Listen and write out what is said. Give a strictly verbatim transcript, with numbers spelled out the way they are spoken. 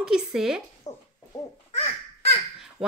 Monkey say.